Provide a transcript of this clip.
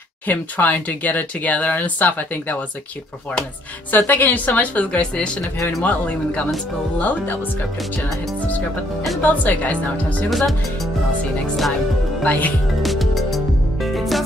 Him trying to get it together and stuff. I think that was a cute performance. So thank you so much for this great suggestion. If you have any more, leave in the comments below. That was subscribe to our channel, hit the subscribe button and the bell so you guys know time goes up. And I'll see you next time. Bye.